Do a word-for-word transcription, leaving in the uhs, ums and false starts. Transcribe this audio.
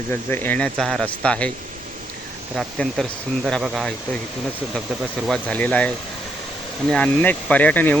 येण्याचा हा रस्ता आहे. तर अत्यंत सुंदर हा बघा, इथं इथूनच धबधबा सुरुवात झालेला आहे आणि अनेक पर्यटन येऊन.